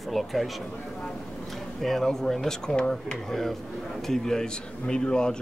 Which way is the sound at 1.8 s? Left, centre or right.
Centre.